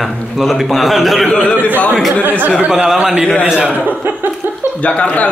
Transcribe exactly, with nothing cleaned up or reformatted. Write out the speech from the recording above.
Lo lebih pengalaman. Lo lebih paham Indonesia. Lebih pengalaman di Indonesia. Jakarta.